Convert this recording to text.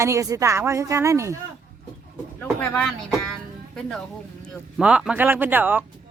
อันนี้ก็สิตากไว้คือกันแล้วนี่ ลงไปบ้านนี่นานเป็นดอกหุ่งอยู่ เหมาะมันกำลังเป็นดอก